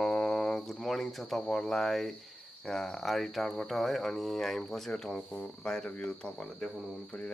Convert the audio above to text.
Good morning छ तपाईँहरूलाई आरिटारबाट है। अनि हामी बसेको ठाउँको बाहिर भ्यू तपाईँहरूलाई देखाउनु मन परिरहेको।